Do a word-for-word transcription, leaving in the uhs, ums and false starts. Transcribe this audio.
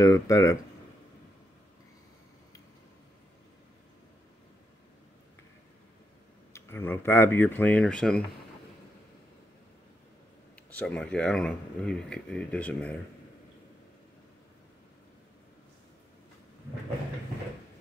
About a, I don't know, five-year plan or something. Something like that. I don't know. It doesn't matter.